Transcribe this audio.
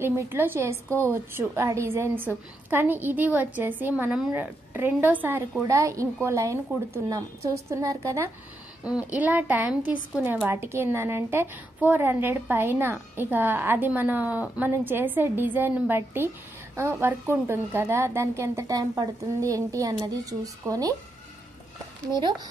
లిమిట్లో చేసుకోవచ్చు ఆ డిజైన్స్. కానీ ఇది వచ్చేసి మనం రెండోసారి కూడా ఇంకో లైన్ కుడుతున్నాం, చూస్తున్నారు కదా. ఇలా టైం తీసుకునే వాటికి ఏంటంటే 400 పైన. ఇక అది మనం చేసే డిజైన్ బట్టి వర్క్ ఉంటుంది కదా, దానికి ఎంత టైం పడుతుంది ఏంటి అన్నది చూసుకొని మీరు.